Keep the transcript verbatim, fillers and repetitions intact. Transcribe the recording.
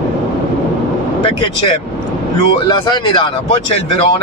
Perché c'è la Salernitana, poi c'è il Verona.